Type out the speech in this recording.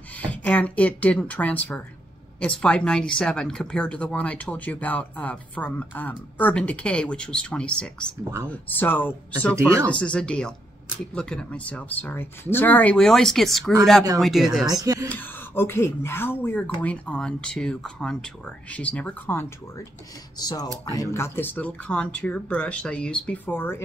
And it didn't transfer. It's $5.97 compared to the one I told you about from Urban Decay, which was $26. Wow. So far, this is a deal. Keep looking at myself. Sorry. No. Sorry, we always get screwed up when we do this. Okay, now we are going on to contour. She's never contoured. So I've got this little contour brush I used before.